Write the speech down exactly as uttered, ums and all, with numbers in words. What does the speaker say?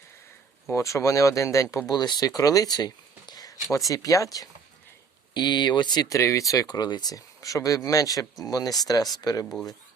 От, щоб вони один день побули з цією кролицею. Оці п'ять і оці три від цієї кролиці. Щоб менше вони стрес перебули.